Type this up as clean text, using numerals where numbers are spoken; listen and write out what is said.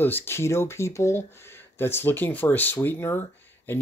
Those keto people that's looking for a sweetener and